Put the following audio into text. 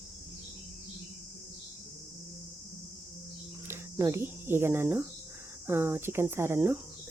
ನೋಡಿ, ಈಗ ನಾನು ಚಿಕನ್ ಸಾರನ್ನು.